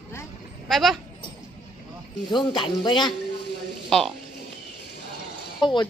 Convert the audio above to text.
拜拜。你从改不个？哦。我。